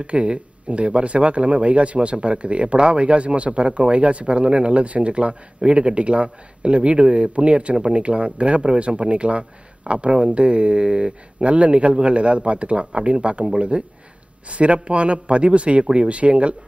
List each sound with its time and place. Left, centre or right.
0.0 s a man's voice: right